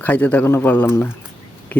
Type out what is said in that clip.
খাইতে তো এখনো পারলাম না।